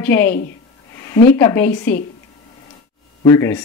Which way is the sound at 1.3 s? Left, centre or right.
Centre.